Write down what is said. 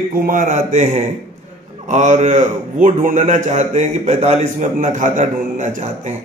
कुमार आते हैं और वो ढूंढना चाहते हैं कि 45 में अपना खाता ढूंढना चाहते हैं।